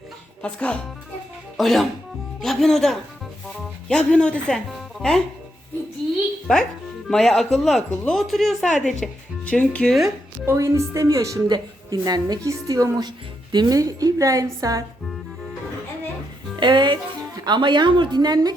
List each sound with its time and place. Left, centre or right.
0.4 s speech: centre
1.5 s speech: centre
6.5 s speech: centre
10.4 s speech: right
11.4 s a woman's voice: right
12.5 s speech: right
13.0 s a woman's voice: right
16.6 s speech: right